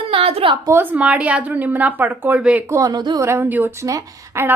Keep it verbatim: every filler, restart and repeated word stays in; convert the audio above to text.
ಆದ್ರೂ ಅಪೋಸ್ ಮಾಡಿ ಆದ್ರೂ ನಿಮ್ಮನ್ನ ಪಡ್ಕೊಳ್ಬೇಕು ಅನ್ನೋದು ಇವರ ಒಂದು ಯೋಚನೆ. ಅಂಡ್.